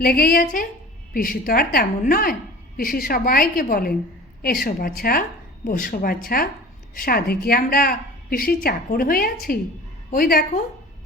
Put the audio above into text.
লেগেই আছে। পিসি তো আর তেমন নয়, পিসি সবাইকে বলেন, এসো বাছা, বসো বাছা, সাধে কি আমরা পিসি চাকর হয়ে আছি? ওই দেখো।